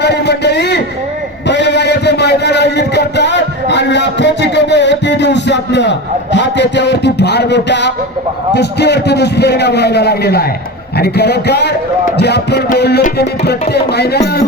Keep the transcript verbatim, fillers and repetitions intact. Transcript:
मंडळी बैलगाड्याचं मैदान आयोजित करतात आणि लाखोची कमाई होती दिवसातनं. हा त्याच्यावरती फार मोठा कुस्तीवरती दुष्परिणाम व्हायला लागलेला आहे. आणि खरोखर जे आपण बोललो ते मी प्रत्येक मैदानात.